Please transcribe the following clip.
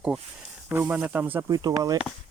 Ви в мене там запитували.